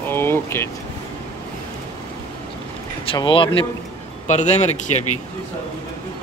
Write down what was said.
Okay, अच्छा वो आपने पर्दे में रखी है अभी। जी सर।